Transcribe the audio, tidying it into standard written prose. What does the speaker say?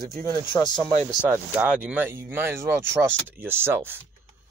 If you're going to trust somebody besides God, you might as well trust yourself.